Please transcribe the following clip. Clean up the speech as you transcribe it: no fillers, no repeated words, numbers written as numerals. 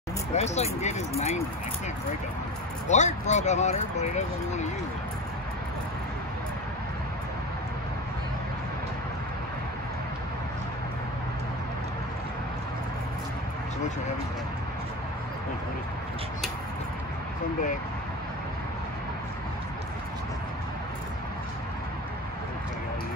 Best I can get is 90. I can't break 100. Bart broke 100, but he doesn't want to use it. So what's your heavy bar? 120. Someday. 120 all you.